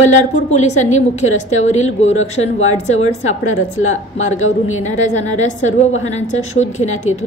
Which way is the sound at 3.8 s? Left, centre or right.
Left.